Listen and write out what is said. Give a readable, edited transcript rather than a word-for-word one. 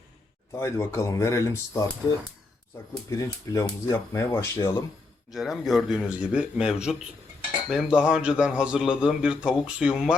Haydi bakalım, verelim startı. Sarımsaklı pirinç pilavımızı yapmaya başlayalım. Tencerem gördüğünüz gibi mevcut. Benim daha önceden hazırladığım bir tavuk suyum var.